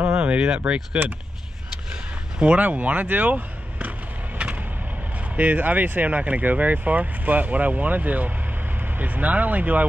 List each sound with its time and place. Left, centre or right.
0.1 s speech: right
2.3 s speech: right
5.3 s speech: right